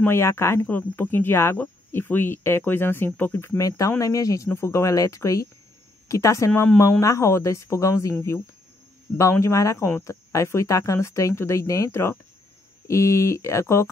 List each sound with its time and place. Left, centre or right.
0.0 s speech: left
3.6 s speech: left
4.5 s speech: left